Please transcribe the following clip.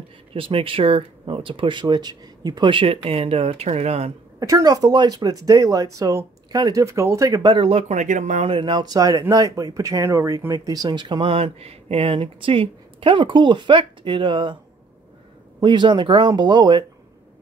Just make sure, oh, it's a push switch. You push it and turn it on. I turned off the lights, but it's daylight, so kind of difficult. We'll take a better look when I get them mounted and outside at night, but you put your hand over, you can make these things come on. And you can see kind of a cool effect it leaves on the ground below it.